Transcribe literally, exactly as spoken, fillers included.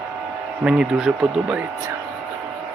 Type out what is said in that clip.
Мені дуже подобається.